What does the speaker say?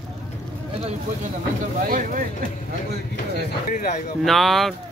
ना।